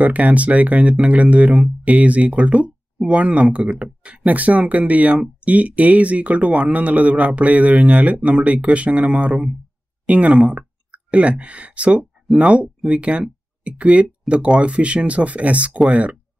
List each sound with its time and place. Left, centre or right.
0.0 s speech: right